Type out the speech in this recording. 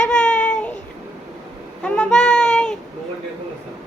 Bye. Amma bye.